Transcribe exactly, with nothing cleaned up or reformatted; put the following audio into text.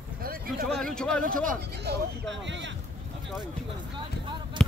Lucho va, Lucho va, Lucho va.